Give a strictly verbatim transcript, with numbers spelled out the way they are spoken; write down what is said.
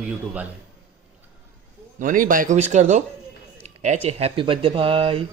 YouTube वाले। नोनी भाई को विश कर दो, H happy birthday भाई।